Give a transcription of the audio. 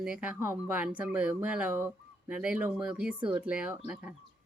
นะคะหอมหวานเสมอเมื่อเรานะได้ลงมือพิสูจน์แล้วนะคะ